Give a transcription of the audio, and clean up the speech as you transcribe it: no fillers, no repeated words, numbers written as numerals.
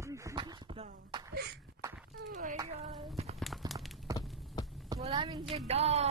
No. Oh my god. Well, that means you're done.